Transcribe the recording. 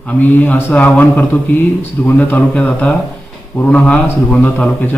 आम्ही असं आवाहन करतो की श्रीगोंदा तालुक्यात आता कोरोना हा श्रीगोंदा तालुक्याच्या.